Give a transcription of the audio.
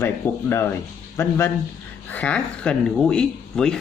Về cuộc đời, vân vân, khá gần gũi với.